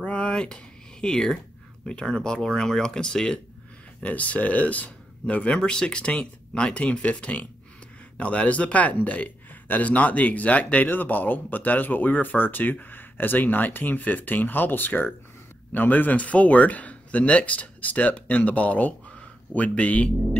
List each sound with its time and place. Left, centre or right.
0.0 s a sound: left
1.0 s speech: centre
4.0 s speech: left